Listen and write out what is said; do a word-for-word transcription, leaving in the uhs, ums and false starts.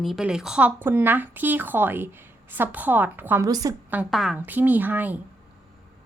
นี้ไปเลยขอบคุณนะที่คอย support ความรู้สึกต่างๆ ที่มีให้